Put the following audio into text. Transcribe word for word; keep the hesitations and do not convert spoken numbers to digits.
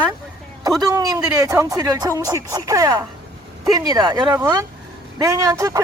도둑님들의 정치를 종식시켜야 됩니다. 여러분, 내년 투표.